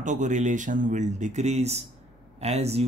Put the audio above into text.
Autocorrelation will decrease as you